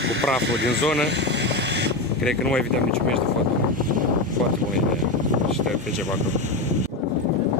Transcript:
Cu praful din zonă, cred că nu mai vedeam niciun meci de fotbal. Foarte bună idee. Și pe ce Bacău.